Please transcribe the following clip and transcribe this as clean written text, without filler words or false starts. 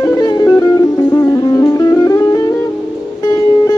(no speech)